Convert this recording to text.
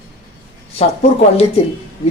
Satpur कॉलनीतील.